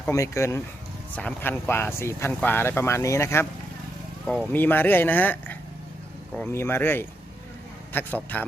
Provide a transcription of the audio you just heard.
ก็ไม่เกิน 3,000 กว่า 4,000 กว่าอะไรประมาณนี้นะครับ ก็มีมาเรื่อยนะฮะ ก็มีมาเรื่อย ทักสอบถาม